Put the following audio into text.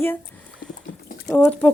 От.